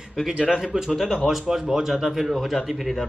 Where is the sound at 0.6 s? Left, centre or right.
Centre.